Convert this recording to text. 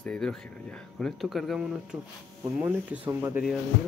De hidrógeno, ya. Con esto cargamos nuestros pulmones, que son baterías de hidrógeno.